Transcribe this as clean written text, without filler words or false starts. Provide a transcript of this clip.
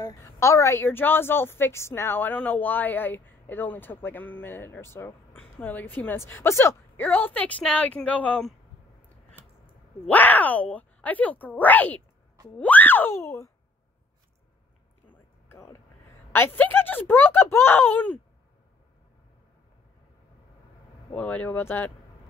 Alright, your jaw's all fixed now. I don't know why it only took like a minute or so. Or like a few minutes. But still, you're all fixed now. You can go home. Wow! I feel great! Wow! Oh my god. I think I just broke a bone! What do I do about that?